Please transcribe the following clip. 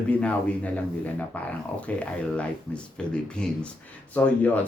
Binawi na lang nila na parang, "Okay, I like Miss Philippines." So, yon.